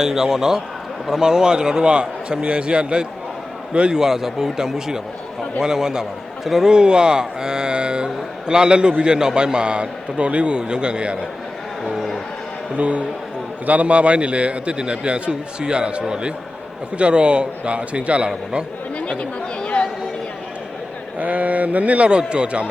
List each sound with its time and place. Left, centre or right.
0.0 s a man's voice: centre
12.7 s a man's voice: right
18.9 s chatter: left
21.2 s a man's voice: right